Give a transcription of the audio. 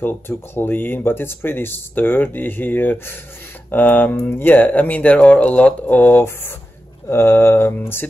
To clean, but it's pretty sturdy here. Yeah, I mean, there are a lot of